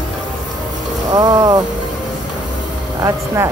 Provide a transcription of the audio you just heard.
Oh, that's not